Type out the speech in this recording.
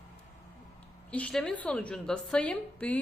İşlemin sonucunda sayım büyüyor.